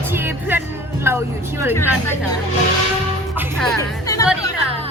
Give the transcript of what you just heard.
ที่เพื่อนเราอยู่ที่เวลลิงตันนะคะ ค่ะสวัสดีค่ะ